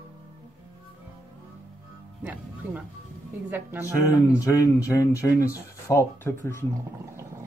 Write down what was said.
Ja, prima. Wie gesagt, Namen Schön, schön, schön, schönes Farbtüpfelchen.